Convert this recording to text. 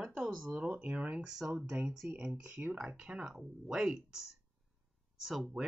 Aren't those little earrings so dainty and cute? I cannot wait to wear.